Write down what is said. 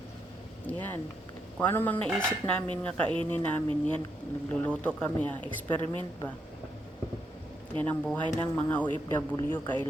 Yan. Kung ano mang naisip namin nga kainin namin, yan, nagluluto kami ah. Experiment ba? Yan ang buhay ng mga OFW. Kailangan.